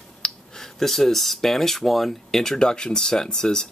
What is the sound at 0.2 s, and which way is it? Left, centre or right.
Speech, centre.